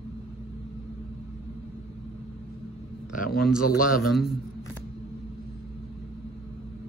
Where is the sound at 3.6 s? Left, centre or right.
Left.